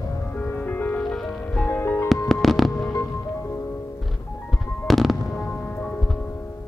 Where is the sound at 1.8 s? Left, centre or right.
Left.